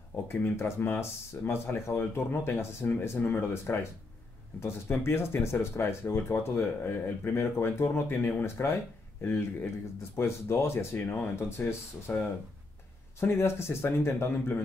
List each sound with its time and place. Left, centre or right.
0.3 s speech: left
2.9 s speech: left
4.6 s speech: left
13.2 s speech: left